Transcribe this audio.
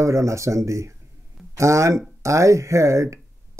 On a Sunday. And I heard.